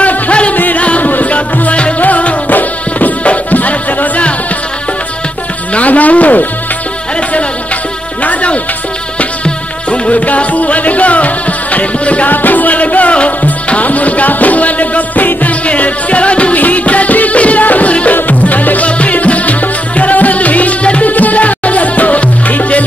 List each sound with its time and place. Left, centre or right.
0.0 s music: left
0.6 s music: left
5.8 s music: left
8.2 s music: left